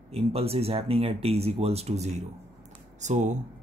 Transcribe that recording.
Impulse is happening at t is equals to 0. So